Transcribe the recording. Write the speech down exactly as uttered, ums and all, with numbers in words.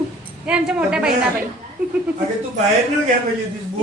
हे आमच्या मोठ्या बहिणाबाई. अगे, तू बाहेर न घ्या पाहिजे होतीस.